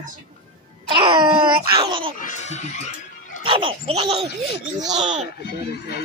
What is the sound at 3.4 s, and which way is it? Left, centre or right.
A child's voice, right.